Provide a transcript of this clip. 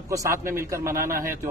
सबको साथ में मिलकर मनाना है।